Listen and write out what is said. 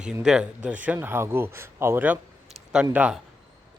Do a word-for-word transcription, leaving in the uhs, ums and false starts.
ಹಿಂದೆ ದರ್ಶನ್ ಹಾಗೂ ಅವರ ತಂಡ.